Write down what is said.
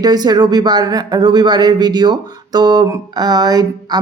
এটা হচ্ছে রবিবারের ভিডিও। তো।